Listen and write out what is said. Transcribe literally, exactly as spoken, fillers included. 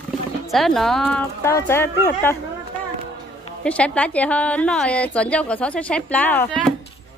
Giờ nó tao giờ tao tao cái sáp lá chị hơn nó chuẩn cho của nó sẽ sáp lá.